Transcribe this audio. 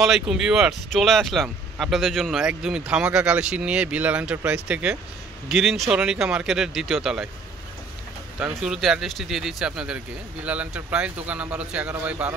আলাইকুম ভিউয়ার্স, চলে আসলাম আপনাদের জন্য একদমই ধামাকা কালেকশন নিয়ে বিলাল এন্টারপ্রাইজ থেকে, গ্রিন স্মরণিকা মার্কেটের দ্বিতীয় তলায়। তো আমি শুরুতে অ্যাড্রেসটি দিয়ে দিচ্ছি আপনাদেরকে। বিলাল এন্টারপ্রাইজ, দোকান নাম্বার হচ্ছে 11/12,